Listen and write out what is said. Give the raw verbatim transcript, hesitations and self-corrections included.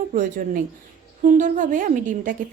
প্রয়োজন নেই। সুন্দরভাবে আমি ডিমটাকে।